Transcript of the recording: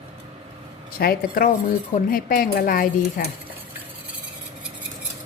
ใช้ตะกร้อมือคนให้แป้งละลายดีค่ะ